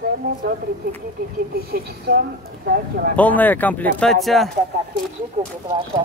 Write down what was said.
Цены до 35 тысяч сом за килограмм. Полная комплектация.